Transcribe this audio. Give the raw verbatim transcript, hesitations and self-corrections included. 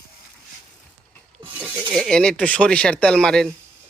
এ- এনে একটু সরিষার তেল মারেন।